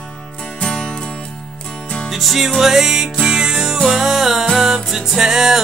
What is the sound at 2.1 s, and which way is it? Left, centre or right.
Music, centre.